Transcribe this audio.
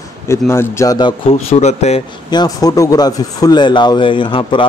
इतना ज़्यादा खूबसूरत है। यहाँ photography full allow है। यहाँ पर।